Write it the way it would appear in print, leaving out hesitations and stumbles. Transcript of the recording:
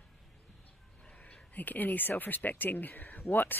Like any self-respecting what?